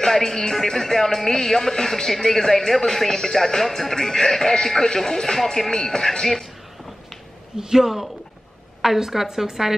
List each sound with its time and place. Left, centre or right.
0.0 s speech: centre
5.4 s speech: centre
5.9 s speech: left
7.5 s a woman's voice: centre